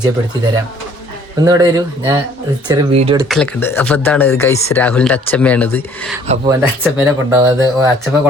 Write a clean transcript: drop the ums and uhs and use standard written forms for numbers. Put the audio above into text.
പരിചയപ്പെടുത്തി തരാം. ഒന്നിവിടെ വരൂ, ഞാൻ ഒരു ചെറിയ വീഡിയോ എടുക്കലൊക്കെ ഉണ്ട്. അപ്പോൾ ഇതാണ് ഗൈസ് രാഹുലിന്റെ അച്ഛമ്മയാണിത്. അപ്പോൾ എന്റെ അച്ഛമ്മേനെ കൊണ്ടുപോകാതെ അച്ഛമ്മ.